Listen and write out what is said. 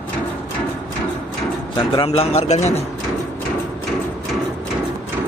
Isang drum lang karga niyan eh.